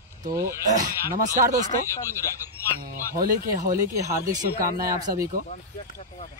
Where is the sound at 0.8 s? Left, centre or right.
Right.